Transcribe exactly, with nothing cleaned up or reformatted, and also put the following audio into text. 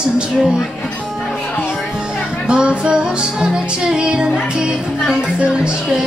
Concentrate. More for sanity than to keep from feeling straight.